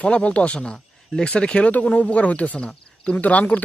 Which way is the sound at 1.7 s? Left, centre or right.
Left.